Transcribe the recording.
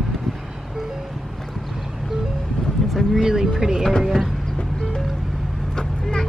It's a really pretty area.